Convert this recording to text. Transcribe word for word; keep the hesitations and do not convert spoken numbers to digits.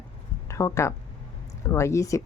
เท่ากับ ร้อยยี่สิบ